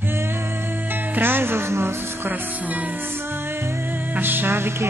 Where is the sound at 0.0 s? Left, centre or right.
Right.